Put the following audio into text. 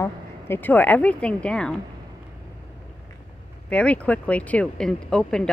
They tore everything down very quickly too and opened